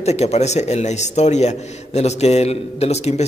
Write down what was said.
Que aparece en la historia de los que.